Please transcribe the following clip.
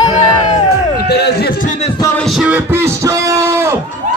I teraz dziewczyny z całej siły piszczą!